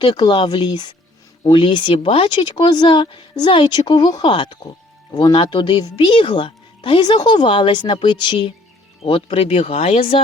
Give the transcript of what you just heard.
Втекла в ліс. У лісі бачить коза зайчикову хатку. Вона туди вбігла та й заховалась на печі. От прибігає.